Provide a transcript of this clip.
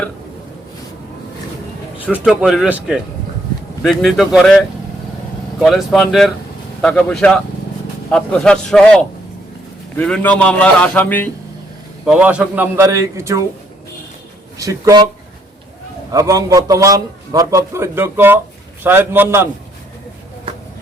সুষ্ঠু পরিবেশকে বিঘ্নিত করে কলেজ ফান্ডের টাকা পয়সা আত্মসাৎ সহ বিভিন্ন মামলার আসামি, প্রভাষক নামধারী কিছু শিক্ষক এবং বর্তমান ভারপ্রাপ্ত অধ্যক্ষ শাহেদ মন্নান।